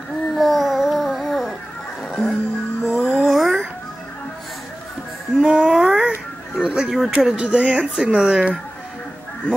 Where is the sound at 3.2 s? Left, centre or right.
Centre.